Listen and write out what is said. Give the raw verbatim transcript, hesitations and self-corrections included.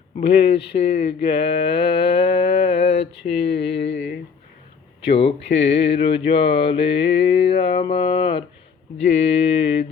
ভেসে গেছে। চোখের জলে আমার যে।